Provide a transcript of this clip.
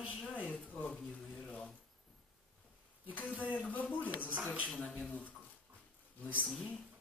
Обожает огненный ром. И когда я к бабуле заскочу на минутку, мы с ней.